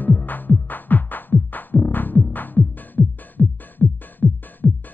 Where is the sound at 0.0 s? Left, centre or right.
Left.